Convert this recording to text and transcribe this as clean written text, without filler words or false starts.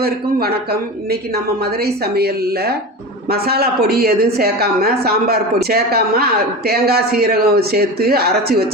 அனைவருக்கும் வணக்கம். இன்னைக்கு நம்ம மதுரை சமையலில் மசாலா பொடி எதுவும் சேர்க்காம, சாம்பார் பொடி சேர்க்காம தேங்காய் சீரகம் சேர்த்து அரைச்சி வச்சு.